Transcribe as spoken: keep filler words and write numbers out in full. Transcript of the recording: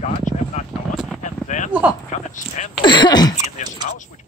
Gods you have not known, and then come and stand before me in this house which.